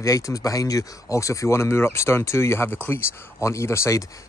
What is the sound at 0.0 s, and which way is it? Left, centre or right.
Speech, left.